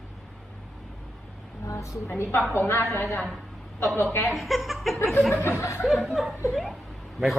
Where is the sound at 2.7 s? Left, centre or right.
Left.